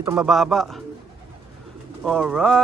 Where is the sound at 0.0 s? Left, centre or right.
Centre.